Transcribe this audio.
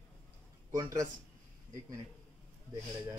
Contrast, एक minute, દેખાડે જાય.